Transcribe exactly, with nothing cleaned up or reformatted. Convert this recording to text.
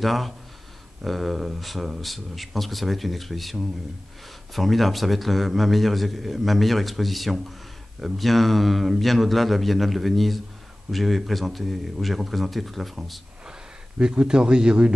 D'art. Euh, ça, ça, je pense que ça va être une exposition euh, formidable. Ça va être le, ma meilleure, ma meilleure exposition, bien, bien au-delà de la Biennale de Venise, où j'ai présenté, où j'ai représenté toute la France. Mais écoutez, Henri Yerud,